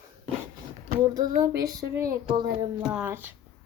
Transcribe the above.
Burada da bir sürü Legolarım var.